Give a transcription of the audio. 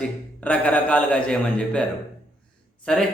రకరకాలుగా చేయమని చెప్పారు. సరే.